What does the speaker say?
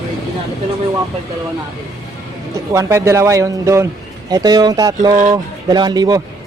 Original. Ito naman yung 1.5 dalawa natin. 1.5 dalawa yun doon. Ito yung tatlo, 2,000.